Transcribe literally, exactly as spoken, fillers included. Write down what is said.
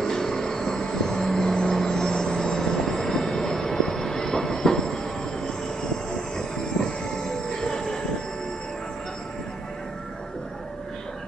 (no speech)